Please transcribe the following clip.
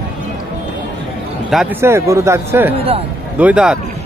দাঁতিছে গরু? দাঁতিছে? দুই দাঁত।